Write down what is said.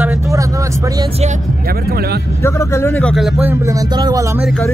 Aventuras, nueva experiencia y a ver cómo le va. Yo creo que el único que le puede implementar algo a la América.